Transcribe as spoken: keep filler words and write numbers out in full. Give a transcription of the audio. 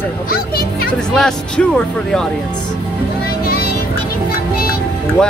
Okay. Okay, So these last two are for the audience. Come on, guys, give me something. Wow.